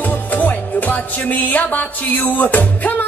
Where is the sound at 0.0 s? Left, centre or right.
Left.